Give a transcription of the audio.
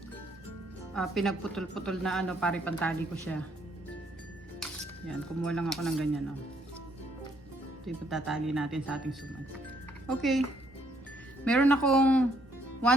Pinagputol-putol na ano, para pantali ko siya. Yan, kumuha lang ako ng ganyan. Oh. Ito yung pagtatali natin sa ating suman. Okay. Meron akong